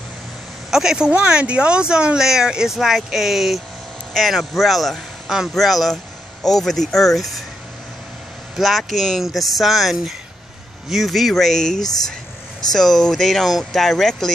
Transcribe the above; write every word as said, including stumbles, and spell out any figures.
Okay, for one, the ozone layer is like a an umbrella, umbrella over the earth, blocking the sun U V rays so they don't directly.